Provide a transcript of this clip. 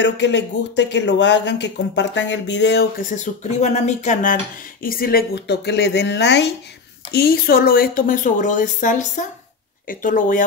Espero que les guste, que lo hagan, que compartan el video, que se suscriban a mi canal y si les gustó que le den like. Y solo esto me sobró de salsa. Esto lo voy a